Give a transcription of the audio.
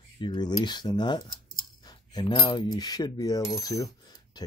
You release the nut, and now you should be able to take